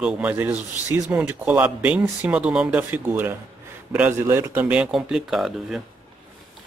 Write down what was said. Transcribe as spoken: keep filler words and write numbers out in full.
Mas eles cismam de colar bem em cima do nome da figura. Brasileiro também é complicado, viu?